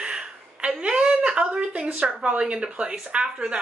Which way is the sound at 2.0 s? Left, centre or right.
Right.